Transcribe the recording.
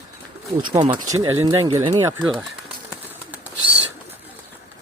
Uçmamak için elinden geleni yapıyorlar. Psst.